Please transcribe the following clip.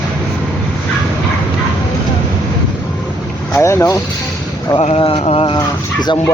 Ayan oh. Isang buwan.